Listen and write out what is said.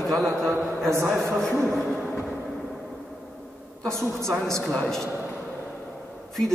Galater, er sei verflucht. Das sucht seinesgleichen. Viele